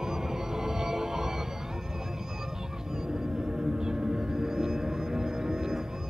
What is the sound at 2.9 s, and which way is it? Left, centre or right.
Music, centre.